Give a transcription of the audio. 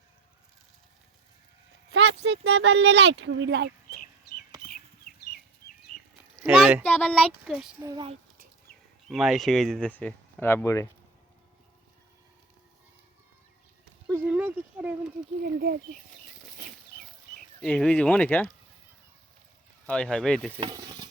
Subset না পারলে light খুবই লাইট। হ্যাঁ। লাইট আবার লাইট করিস না, লাইট। মাই শিখাই দিতেছে রাব্বুরে। বুঝুন না যে কেন বলছে কি জান দেয়া। এই হয়ে যে অনেক, হ্যাঁ, হয় হয় বেরিতেছে।